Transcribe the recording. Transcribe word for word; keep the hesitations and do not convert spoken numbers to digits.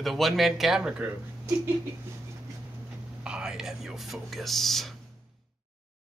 The one-man camera crew. I am your focus.